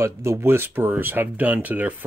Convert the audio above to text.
What the Whisperers have done to their